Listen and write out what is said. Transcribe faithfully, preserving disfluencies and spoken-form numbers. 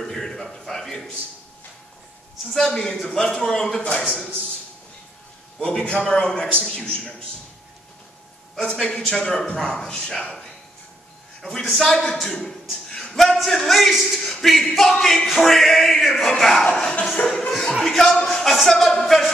A period of up to five years. Since that means if left to our own devices, we'll become our own executioners. Let's make each other a promise, shall we? If we decide to do it, let's at least be fucking creative about it. Become a semi-professional.